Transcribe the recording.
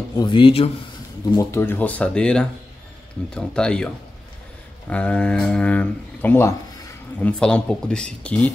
O vídeo do motor de roçadeira, então tá aí, ó. Vamos lá, vamos falar um pouco desse kit.